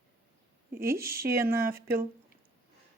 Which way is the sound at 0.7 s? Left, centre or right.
Centre.